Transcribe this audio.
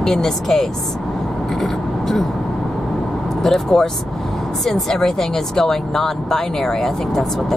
In this case. But of course, since everything is going non-binary, I think that's what they